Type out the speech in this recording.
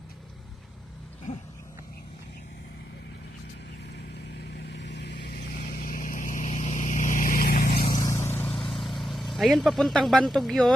Ayun, papuntang Bantog yun.